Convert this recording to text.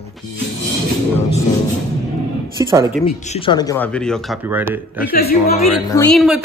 You know what I'm saying? She trying to get me. She trying to get my video copyrighted. That's because you want me to clean with